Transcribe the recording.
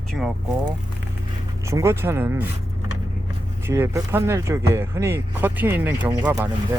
커팅 없고, 중고차는 뒤에 백판넬 쪽에 흔히 커팅이 있는 경우가 많은데.